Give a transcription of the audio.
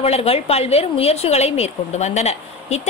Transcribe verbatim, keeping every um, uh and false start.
ஆர்வலர்கள் பல்வேறு முயற்சிகளை மேற்கொண்டு வந்தனர்.